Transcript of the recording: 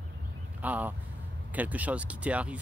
à quelque chose qui t'est arrivé.